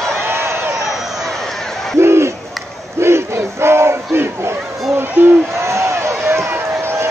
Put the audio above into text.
Defense, defense, 1, 2.